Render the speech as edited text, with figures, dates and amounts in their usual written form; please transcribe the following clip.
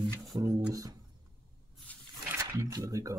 Verlos. Bibelregal.